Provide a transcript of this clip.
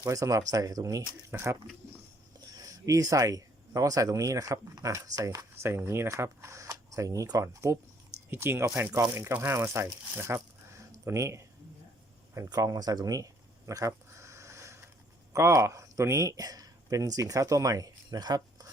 ไว้สำหรับใส่ตรงนี้นะครับ วิธีใส่เราก็ใส่ตรงนี้นะครับ อ่ะใส่อย่างนี้นะครับ ใส่อย่างนี้ก่อนปุ๊บ ที่จริงเอาแผ่นกรอง N95 มาใส่นะครับ ตัวนี้ แผ่นกรองมาใส่ตรงนี้นะครับ ก็ตัวนี้เป็นสินค้าตัวใหม่นะครับ